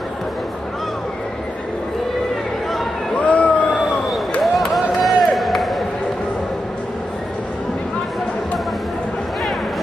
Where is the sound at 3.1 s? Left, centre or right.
Centre.